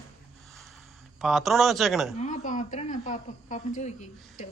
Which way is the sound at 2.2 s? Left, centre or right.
Left.